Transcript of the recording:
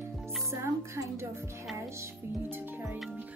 Some kind of cash for you to carry.